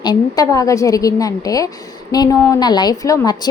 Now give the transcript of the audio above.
ఎంత బాగా జరిగిందంటే నేను నా లైఫ్లో.